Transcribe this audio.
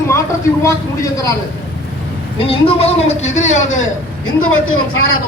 மாற்றத்தை உருவாக்க முடியுங்கிறாரு. நீங்க இந்து மதம் நமக்கு எதிரியாது, இந்து மதத்தை நாம் சாராத.